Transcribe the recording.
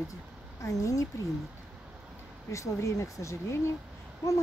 Они не примут. Пришло время, к сожалению, мама.